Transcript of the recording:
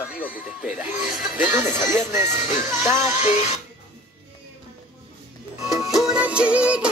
Amigo que te espera. De lunes a viernes, estate. Una chica.